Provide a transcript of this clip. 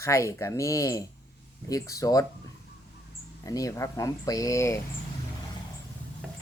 ไคร้ก็มี พริกสด อันนี้ผักหอมเปรย์